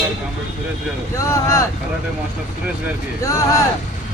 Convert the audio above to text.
Comrade Suresh గారు, karate master Suresh గారికి.